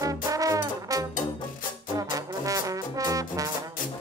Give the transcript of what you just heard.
(no speech)